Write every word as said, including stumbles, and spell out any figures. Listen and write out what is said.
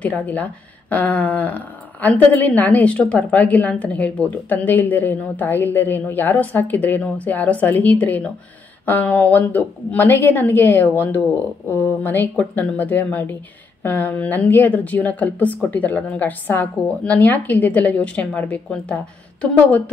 ಗೊತ್ತಿರೋದಿಲ್ಲ. ಅಂಥದ್ರಲ್ಲಿ ನಾನೇ ಎಷ್ಟೋ ಪರವಾಗಿಲ್ಲ ಅಂತಲೇ ಹೇಳ್ಬೋದು. ತಂದೆ ಇಲ್ದಿರೇನೋ, ತಾಯಿ ಇಲ್ದಿರೇನೋ, ಯಾರೋ ಸಾಕಿದ್ರೇನೋ, ಯಾರೋ ಸಲಹಿದ್ರೇನೋ, ಒಂದು ಮನೆಗೆ ನನಗೆ ಒಂದು ಮನೆ ಕೊಟ್ಟು ನನ್ನ ಮದುವೆ ಮಾಡಿ ನನಗೆ ಅದ್ರ ಜೀವನ ಕಲ್ಪಿಸ್ಕೊಟ್ಟಿದ್ದಾರಲ್ಲ, ನನಗೆ ಅಷ್ಟು ಸಾಕು, ನಾನು ಯಾಕೆ ಇಲ್ದಿದ್ದೆಲ್ಲ ಯೋಚನೆ ಮಾಡಬೇಕು ಅಂತ ತುಂಬ ಹೊತ್ತು.